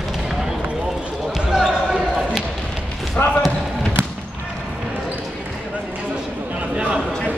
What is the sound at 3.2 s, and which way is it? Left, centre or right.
Basketball bounce, left.